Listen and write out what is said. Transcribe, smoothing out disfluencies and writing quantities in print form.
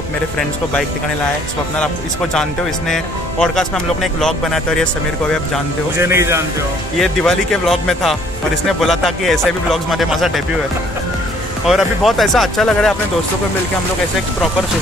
मेरे फ्रेंड्स को बाइक दिखाने लाया है। स्वप्नाल, आप इसको जानते हो, इसने पॉडकास्ट में हम लोग ने एक व्लॉग बनाया था और ये समीर को भी आप जानते हो। मुझे नहीं जानते हो। ये दिवाली के व्लॉग में था और इसने बोला था कि ऐसे भी व्लॉग्स मध्ये माझा डेब्यू है। और अभी बहुत ऐसा अच्छा लग रहा है अपने दोस्तों को मिलकर। हम लोग ऐसे एक प्रॉपर।